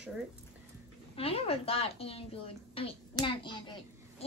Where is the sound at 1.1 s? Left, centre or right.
Centre.